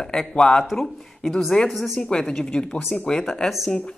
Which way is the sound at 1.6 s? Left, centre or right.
Centre.